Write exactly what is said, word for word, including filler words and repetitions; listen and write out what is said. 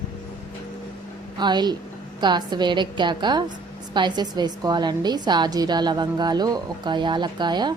Oil కాస్త వేడెక్కాక spices వేసుకోవాలండి. సాజీరా, లవంగాలు, ఒక యాలక్కాయ.